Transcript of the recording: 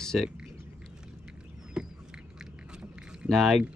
Sick. Nah, I